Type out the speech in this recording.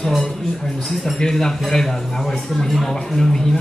In aynu systemka iyo nidaamka yara ilaalinaa waa iska muhiim oo wax inoo muhiima.